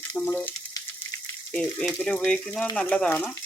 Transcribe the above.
നമ്മൾ വേപ്പില ഉപയോഗിക്കുന്നത് നല്ലതാണ്.